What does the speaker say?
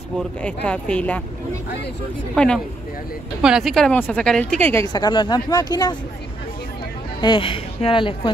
Esta fila. Bueno, así que ahora vamos a sacar el ticket, que hay que sacarlo en las máquinas. Y ahora les cuento.